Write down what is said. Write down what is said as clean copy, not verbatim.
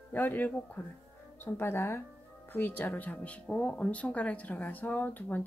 17코를 손바닥 V자로 잡으시고 엄지손가락 들어가서 두 번째.